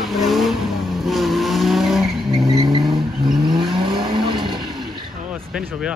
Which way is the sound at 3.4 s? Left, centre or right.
Centre.